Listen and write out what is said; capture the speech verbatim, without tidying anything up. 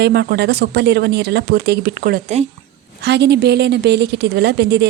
Fry ಮಾಡ್ಕೊಂಡಾಗ ಸೊಪ್ಪಲ್ಲಿರುವ ನೀರೆಲ್ಲ ಪೂರ್ತಿಯಾಗಿ ಬಿಟ್ಕೊಳ್ಳುತ್ತೆ. ಹಾಗೆಯೇ ಬೇಳೆಯನ್ನು ಬೇಯಲಿಕ್ಕೆ ಇಟ್ಟಿದ್ವಲ್ಲ, ಬೆಂದಿದೆ.